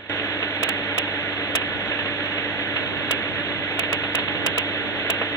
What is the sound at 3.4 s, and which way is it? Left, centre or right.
Engine, left.